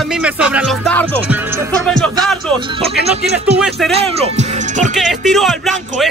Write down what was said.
A mí me sobran los dardos. Te sobran los dardos porque no tienes tú el cerebro. Porque es tiro al blanco.